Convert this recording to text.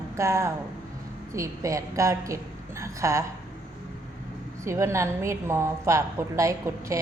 94897 นะคะ ศิวนันท์มีดหมอฝากกดไลค์กดแชร์